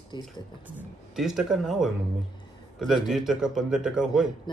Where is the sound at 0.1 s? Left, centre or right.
Centre.